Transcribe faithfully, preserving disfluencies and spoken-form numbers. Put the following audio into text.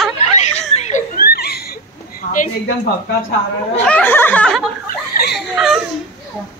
एकदम भक्का छा रहा है।